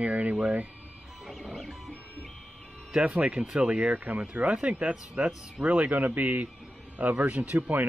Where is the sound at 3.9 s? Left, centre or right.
Right.